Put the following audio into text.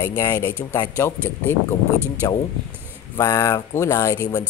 Ngay để chúng ta chốt trực tiếp cùng với chính chủ. Và cuối lời thì mình.